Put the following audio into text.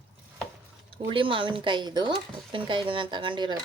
ಹುಳಿ ಮಾವಿನಕಾಯಿ ಇದು, ಉಪ್ಪಿನಕಾಯಿಗೆ ನಾನು ತಗೊಂಡಿರೋದು.